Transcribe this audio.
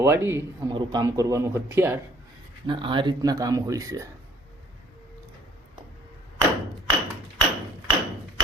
વાડી અમારું કામ કરવાનું હથિયાર ને આ રીતના કામ હોય છે.